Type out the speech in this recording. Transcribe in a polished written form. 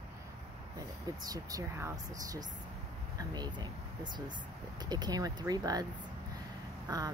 That it gets shipped to your house. It's just amazing. It came with 3 buds.